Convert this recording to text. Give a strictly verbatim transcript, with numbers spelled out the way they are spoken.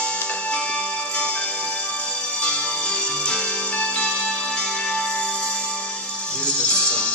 Is there some